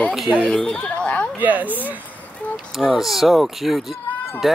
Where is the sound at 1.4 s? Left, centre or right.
Right.